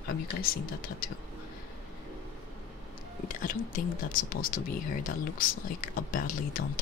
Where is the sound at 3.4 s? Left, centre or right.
Left.